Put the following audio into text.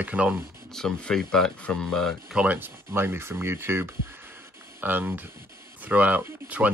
Taken on some feedback from comments, mainly from YouTube, and throughout